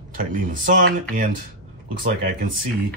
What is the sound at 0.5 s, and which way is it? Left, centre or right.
Speech, right.